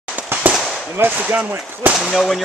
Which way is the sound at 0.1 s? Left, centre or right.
Right.